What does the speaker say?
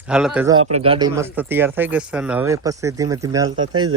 હાલો તો જો આપણે ગાડી મસ્ત તૈયાર થઈ ગઈ છે અને હવે પછી ધીમે ધીમે હાલતા થઈ જાય.